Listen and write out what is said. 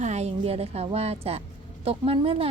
ายอย่างเดียวเลยค่ะว่าจะตกมันเมื่อไหร่